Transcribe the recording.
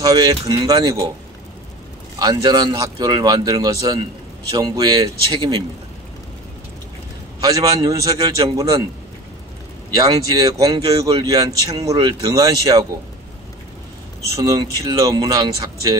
사회의 근간이고 안전한 학교를 만드는 것은 정부의 책임입니다. 하지만 윤석열 정부는 양질의 공교육을 위한 책무를 등한시하고 수능 킬러 문항 삭제.